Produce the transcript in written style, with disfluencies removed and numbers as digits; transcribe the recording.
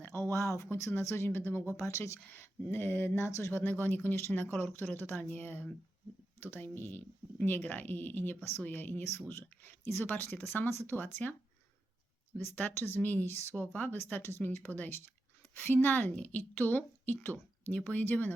O wow, w końcu na co dzień będę mogła patrzeć na coś ładnego, a niekoniecznie na kolor, który totalnie tutaj mi nie gra i nie pasuje i nie służy. I zobaczcie, ta sama sytuacja. Wystarczy zmienić słowa, wystarczy zmienić podejście. Finalnie i tu, i tu. Nie pojedziemy na